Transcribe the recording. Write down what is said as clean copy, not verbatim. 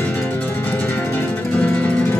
(no speech)